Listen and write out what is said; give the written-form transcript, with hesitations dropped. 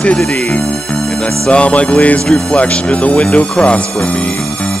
And I saw my glazed reflection in the window across from me.